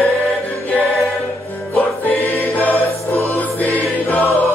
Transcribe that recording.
În El vor fi născuți din nou.